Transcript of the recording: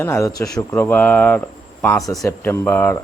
আজ হচ্ছে শুক্রবার 5 সেপ্টেম্বর।